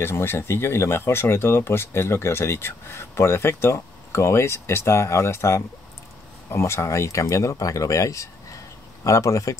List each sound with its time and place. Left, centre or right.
0.0 s speech: left